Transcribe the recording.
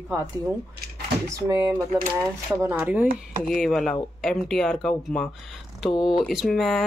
दिखाती हूँ। इसमें मतलब मैं इसका बना रही हूँ ये वाला MTR का उपमा। तो इसमें मैं